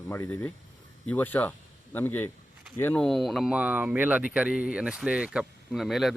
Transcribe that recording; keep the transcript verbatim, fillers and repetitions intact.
ಮಾಡಿದ್ದೀವಿ. ಈ ವರ್ಷ ನಮಗೆ ಏನು ನಮ್ಮ ಮೇಲಧಿಕಾರಿ, ನೆಸ್ಲೆ ಕಪ್ ಮೇಲ.